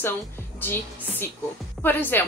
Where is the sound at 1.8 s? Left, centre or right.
Left.